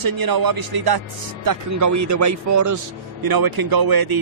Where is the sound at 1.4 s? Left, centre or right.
Right.